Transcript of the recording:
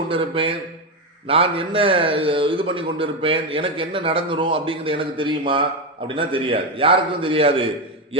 கொண்டிருப்பேன், நான் என்ன இது பண்ணி கொண்டிருப்பேன், எனக்கு என்ன நடந்துரும் அப்படிங்கிறது எனக்கு தெரியுமா அப்படின்னா தெரியாது. யாருக்கும் தெரியாது.